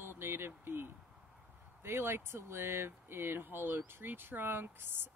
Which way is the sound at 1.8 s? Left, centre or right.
Right.